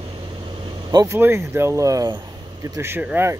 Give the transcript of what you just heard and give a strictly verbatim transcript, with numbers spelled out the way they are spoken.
Hopefully they'll uh, get this shit right.